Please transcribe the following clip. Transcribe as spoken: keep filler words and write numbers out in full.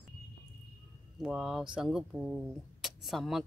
Wow, சங்குப்பூ செம்ம.